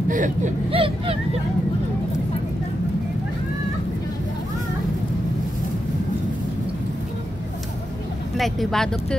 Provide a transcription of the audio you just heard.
Daytoy badok.